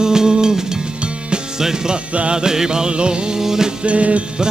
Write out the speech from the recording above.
Se tratta de pallone de.